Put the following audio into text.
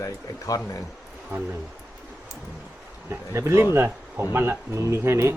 ได้อีกท่อนหนึ่ง ท่อนหนึ่ง เนี่ยเดี๋ยวเป็นริมเลยของมันละมันมีแค่นี้